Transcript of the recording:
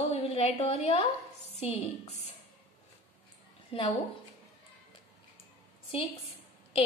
We will write over here 6. Now 6,